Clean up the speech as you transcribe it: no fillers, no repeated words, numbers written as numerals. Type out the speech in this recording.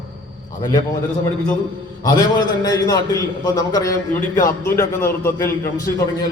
അതല്ലേ ഇപ്പൊ മദ്രസ പഠിപ്പിച്ചത്? അതേപോലെ തന്നെ ഈ നാട്ടിൽ ഇപ്പൊ നമുക്കറിയാം, ഇവിടെ അബ്ദുവിന്റെ ഒക്കെ നേതൃത്വത്തിൽ റംഷി തുടങ്ങിയ.